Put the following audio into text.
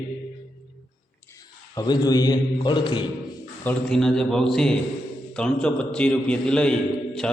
હવે જોઈએ કળથી. કળથીના જે ભાવ છે 325 રૂપિયાથી લઈ